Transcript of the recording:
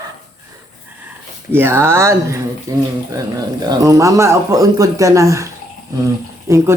Yan. Oh, mama, upo, ungkod ka na. Ingkod.